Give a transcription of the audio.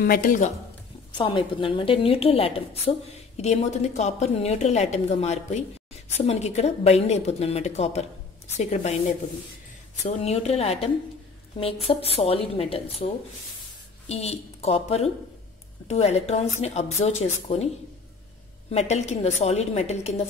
మెటల్గా form అయిపోతుంది అనమాట, అంటే neutral atom. So ఇది ఏమవుతుంది, కాపర్ న్యూట్రల్ ఆటమ్గా మారిపోయి సో మనకి ఇక్కడ బైండ్ అయిపోతుంది అనమాట కాపర్. సో ఇక్కడ బైండ్ అయిపోతుంది. So neutral atom makes up solid metal. So ఈ కాపరు 2 ఎలక్ట్రాన్స్ని అబ్జర్వ్ చేసుకొని మెటల్ కింద, సాలిడ్ మెటల్ కింద.